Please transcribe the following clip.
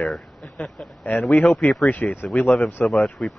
There. And we hope he appreciates it. We love him so much. We